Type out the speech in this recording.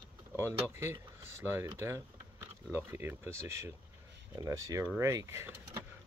Unlock it, slide it down, lock it in position, and that's your rake.